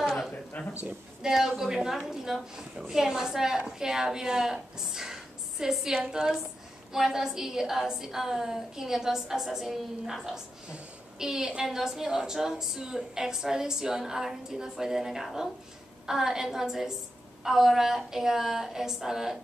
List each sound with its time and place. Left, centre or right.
0.5 s speech: left
1.2 s a woman's voice: centre